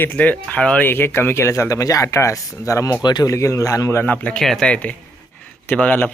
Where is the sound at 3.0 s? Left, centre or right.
Left.